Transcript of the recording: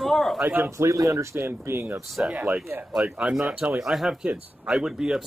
I completely understand being upset. Like I'm not telling. I have kids. I would be upset.